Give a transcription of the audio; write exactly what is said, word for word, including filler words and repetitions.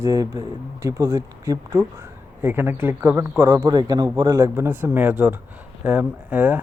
যে deposit crypto, এখানে click করবেন। করার পর এখানে উপরে লিখবেন হচ্ছে major, M A.